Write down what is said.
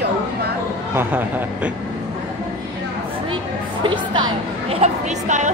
Freestyle. They have freestyle.